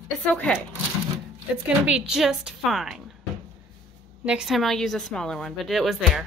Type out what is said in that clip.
It's okay. It's gonna be just fine. Next time I'll use a smaller one, but it was there.